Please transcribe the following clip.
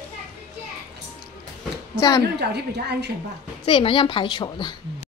这样用脚踢比较安全吧。这也蛮像排球的。